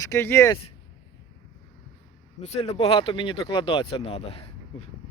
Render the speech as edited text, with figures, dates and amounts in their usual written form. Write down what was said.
Трошки є. Ну, сильно багато мені докладатися треба.